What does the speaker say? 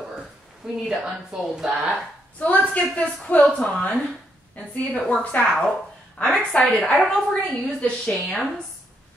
We need to unfold that. So let's get this quilt on and see if it works out. I'm excited. I don't know if we're gonna use the shams.